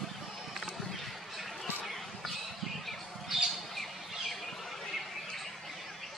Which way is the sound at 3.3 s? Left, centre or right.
Centre.